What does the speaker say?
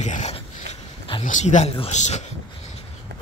Llegar a los Hidalgos.